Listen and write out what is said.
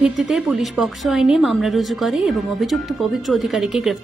ভিত্তিতে police POCSO আইনে মামলা রুজু করে এবং অভিযুক্ত পবিত্র অধিকারীকে গ্রেফতার।